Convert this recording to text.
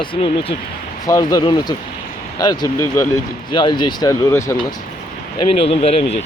Unutup, farzları unutup her türlü böyle cahilce işlerle uğraşanlar emin olun veremeyecek.